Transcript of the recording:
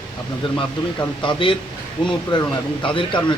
আপনাদের মাধ্যমে, কারণ তাদের অনুপ্রেরণা এবং তাদের কারণে।